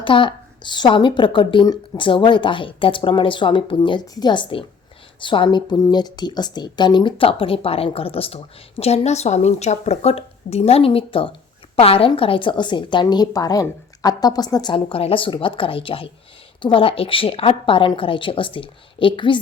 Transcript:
आता स्वामी प्रकट दिन जवळ येत आहे, त्याचप्रमाणे स्वामी पुण्यतिथी असते. स्वामी पुण्यतिथी असते, त्यानिमित्त आपण हे पारायण करत असतो. ज्यांना स्वामींच्या प्रकट दिनानिमित्त पारायण करायचं असेल त्यांनी हे पारायण आत्तापासून चालू करायला सुरुवात करायची आहे. तुम्हाला 108 पारायण करायचे असतील, 21.